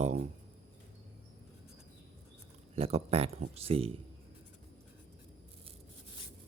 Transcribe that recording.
แล้วก็ 864